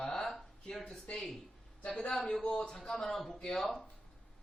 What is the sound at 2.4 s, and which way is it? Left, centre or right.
Speech, left.